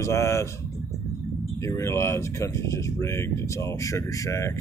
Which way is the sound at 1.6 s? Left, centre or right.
Left.